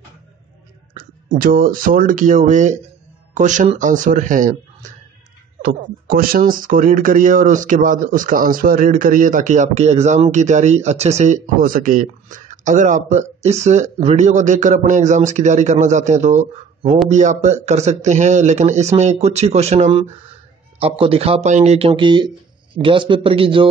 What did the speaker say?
जो सोल्ड किए हुए क्वेश्चन आंसर हैं। तो क्वेश्चंस को रीड करिए और उसके बाद उसका आंसर रीड करिए ताकि आपकी एग्ज़ाम की तैयारी अच्छे से हो सके। अगर आप इस वीडियो को देखकर अपने एग्ज़ाम्स की तैयारी करना चाहते हैं तो वो भी आप कर सकते हैं, लेकिन इसमें कुछ ही क्वेश्चन हम आपको दिखा पाएंगे क्योंकि गैस पेपर की जो।